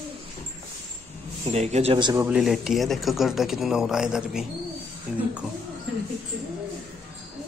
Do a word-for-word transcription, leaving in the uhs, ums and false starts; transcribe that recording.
देखिए जब से बबली लेटी है, देखो गर्दा कितना हो रहा है इधर भी, ये देखो।